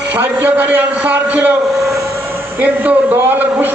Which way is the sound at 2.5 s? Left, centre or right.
Right.